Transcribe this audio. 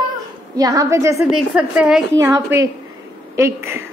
यहाँ पे जैसे देख सकते हैं कि यहाँ पे एक।